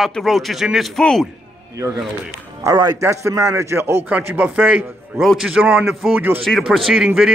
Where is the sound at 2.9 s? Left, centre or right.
Right.